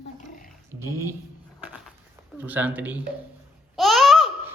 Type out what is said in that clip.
ઘી, રૂસાંતડી.